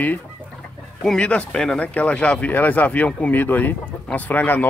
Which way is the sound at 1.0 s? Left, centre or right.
Centre.